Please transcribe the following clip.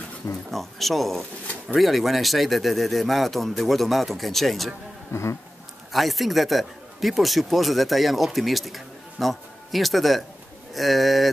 No. So really, when I say that the marathon, the world of marathon can change, I think that people suppose that I am optimistic. No, instead.